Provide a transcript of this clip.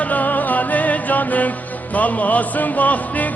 Yaralı canım, kalmasın bahtı.